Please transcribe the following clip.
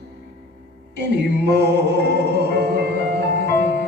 anymore.